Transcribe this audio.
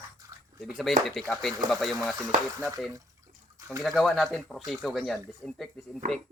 Ibig sabihin, pipick upin. Iba pa yung mga sinisip natin. Kung ginagawa natin, proseso ganyan. Disinfect, disinfect.